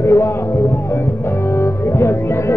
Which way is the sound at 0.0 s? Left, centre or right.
Left.